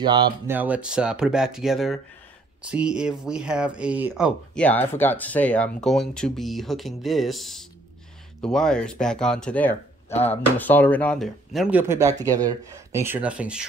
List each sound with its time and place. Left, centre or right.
0.0 s speech: centre
0.6 s speech: centre